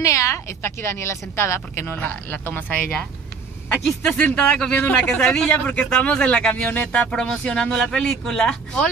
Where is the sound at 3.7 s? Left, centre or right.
Centre.